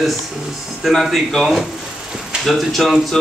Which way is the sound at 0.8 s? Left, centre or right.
Centre.